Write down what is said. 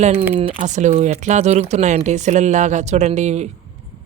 అసలు ఎట్లా దొరుకుతున్నాయంటే శిలల్లాగా చూడండి.